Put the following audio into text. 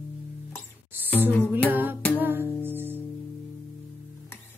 Sous la place.